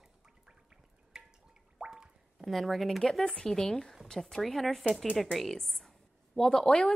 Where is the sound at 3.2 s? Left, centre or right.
Left.